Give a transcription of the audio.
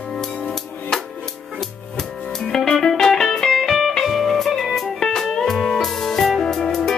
(no speech)